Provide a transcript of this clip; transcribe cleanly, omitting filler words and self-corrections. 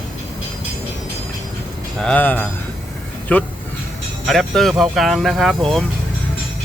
ชุด อะแดปเตอร์เพลากลางนะครับผม